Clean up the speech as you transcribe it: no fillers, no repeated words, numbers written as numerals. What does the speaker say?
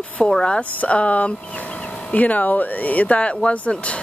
For us. You know, that wasn't